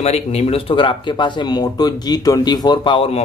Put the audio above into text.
हमारी एक नई दोस्तों, अगर आपके पास है मोटो G24 power.